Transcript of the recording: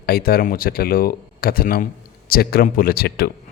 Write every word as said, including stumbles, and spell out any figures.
ఐతారం ముచ్చట్లలో కథనం చక్రం పూల చెట్టు.